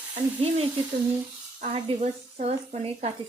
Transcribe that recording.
आणि ही मेथी तुम्ही 8 दिवस सहजपणे काची.